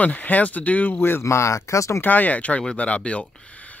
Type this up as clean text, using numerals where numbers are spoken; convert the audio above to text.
One has to do with my custom kayak trailer that I built.